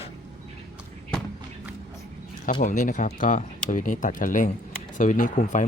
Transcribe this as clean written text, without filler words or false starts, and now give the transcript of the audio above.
ครับผมนี่นะครับก็สวิตช์นี้ตัดคันเร่ง สวิตช์นี้คุมไฟ